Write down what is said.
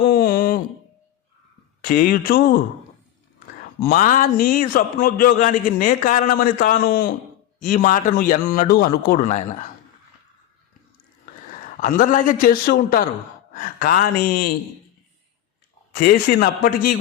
చేయుచూ మా నీ స్వప్నోద్యోగానికి నే కారణమని తాను ఈ మాటను ఎన్నడూ అనుకోడు నాయన. అందరిలాగే చేస్తూ ఉంటారు, కానీ చేసినప్పటికీ.